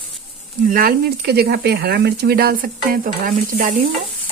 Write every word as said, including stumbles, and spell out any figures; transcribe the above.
लाल मिर्च के जगह पे हरा मिर्च भी डाल सकते हैं, तो हरा मिर्च डाली हूँ।